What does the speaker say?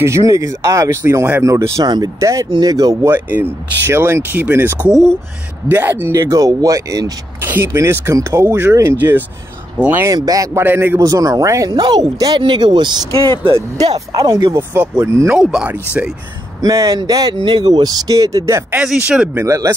Because you niggas obviously don't have no discernment. That nigga wasn't chilling, keeping his cool. That nigga wasn't keeping his composure and just laying back while that nigga was on a rant. No, that nigga was scared to death. I don't give a fuck what nobody say. Man, that nigga was scared to death, as he should have been. Let's